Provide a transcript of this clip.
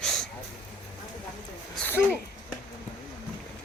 Su.